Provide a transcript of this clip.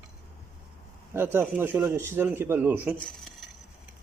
Etrafında şöylece çizelim ki belli olsun.